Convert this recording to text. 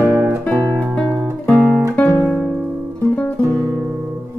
(no speech)